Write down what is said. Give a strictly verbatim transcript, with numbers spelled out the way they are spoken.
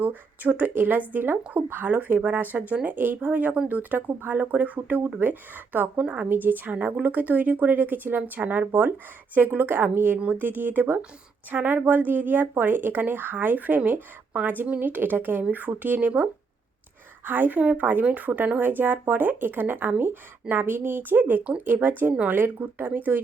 ছোটো এলাচ দিলাম খুব ভালো ফ্লেভার আসার জন্য। এইভাবে যখন দুধটা খুব ভালো করে ফুটে উঠবে তখন আমি যে ছানাগুলোকে তৈরি করে রেখেছিলাম ছানার বল, সেগুলোকে আমি এর মধ্যে দিয়ে দেবো। ছানার বল দিয়ে দেওয়ার পরে এখানে হাই ফ্লেমে পাঁচ মিনিট এটাকে আমি ফুটিয়ে নেব। হাই ফ্লেমে পাঁচ মিনিট ফুটানো হয়ে যাওয়ার পরে এখানে আমি নামিয়ে নিয়েছি। দেখুন, এবার যে নলের গুড়টা আমি তৈরি